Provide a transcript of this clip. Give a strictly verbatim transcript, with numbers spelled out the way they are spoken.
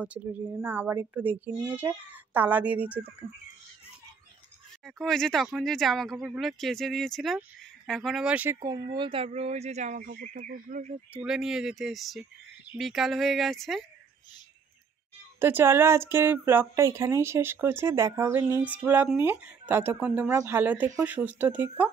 হচ্ছিলো, সেই জন্য আবার একটু দেখিয়ে নিয়ে এসে তালা দিয়ে দিচ্ছি। দেখো ওই যে তখন যে জামা কাপড়গুলো কেচে দিয়েছিলাম, এখন আবার সে কম্বল, তারপরে ওই যে জামা কাপড় টাপড়গুলো সব তুলে নিয়ে যেতে এসেছি। বিকাল হয়ে গেছে। তো চলো আজকের এই ব্লগটা এখানেই শেষ করছি, দেখা হবে নেক্সট ব্লগ নিয়ে। ততক্ষণ তোমরা ভালো থেকো, সুস্থ থেকো।